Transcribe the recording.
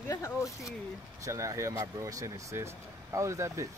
Guess how old she is. Chilling out here, my bro and his sis. How old is that bitch?